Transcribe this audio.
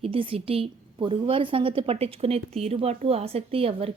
ఇది సిటీ. పొరుగువారి సంగతి పట్టించుకునే తీరుబాటు, ఆసక్తి ఎవ్వరికీ.